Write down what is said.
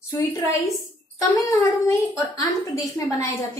Sweet rice Tamil Nadu में और आंध्र प्रदेश में बनाए जाते।